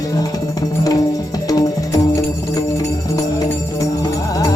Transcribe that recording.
(no speech)